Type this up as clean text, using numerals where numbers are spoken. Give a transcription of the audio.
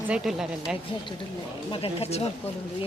Excite ಉಲ್ಲಾರಲ್ಲ, excited ಮಗನ ಖರ್ಚು ಮಾಡ್ಕೊಂಡು.